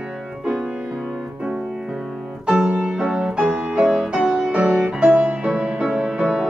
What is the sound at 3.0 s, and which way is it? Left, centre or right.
Music, centre.